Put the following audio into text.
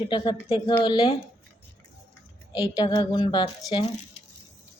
টাকার থেকে হলে এই টাকা গুণ বাঁচছে।